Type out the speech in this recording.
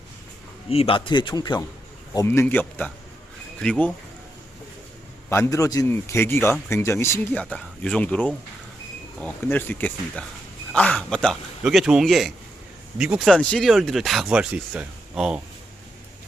이 마트의 총평, 없는 게 없다. 그리고 만들어진 계기가 굉장히 신기하다. 이 정도로 끝낼 수 있겠습니다. 아, 맞다. 여기가 좋은 게 미국산 시리얼들을 다 구할 수 있어요.